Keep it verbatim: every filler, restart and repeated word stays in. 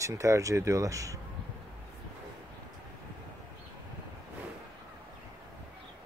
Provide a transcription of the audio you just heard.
İçin tercih ediyorlar.